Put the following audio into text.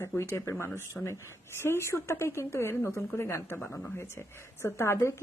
থাকে ওই টাইপের মানুষজনের, সেই সুরটাকেই কিন্তু এর নতুন করে গানটা বানানো হয়েছে। সো তাদেরকে।